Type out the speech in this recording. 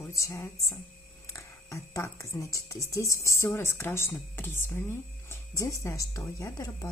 Получается. А так, значит, здесь все раскрашено призмами. Единственное, что я дорабатываю.